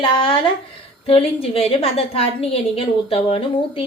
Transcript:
மேலால் தெளிஞ்சு வரும். அந்த தண்ணியை நீங்கள் ஊற்ற வேணும். ஊற்றி.